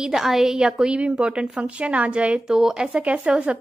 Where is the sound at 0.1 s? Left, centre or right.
Centre; by 2.4 s right.